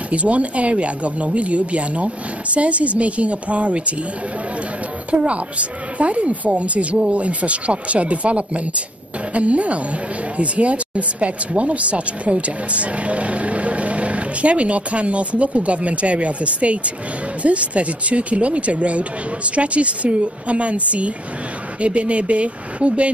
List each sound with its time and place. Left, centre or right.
0.1 s speech: right
5.1 s speech: right
21.8 s speech: right